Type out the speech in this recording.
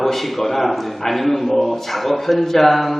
보시거나 아니면 뭐 작업 현장.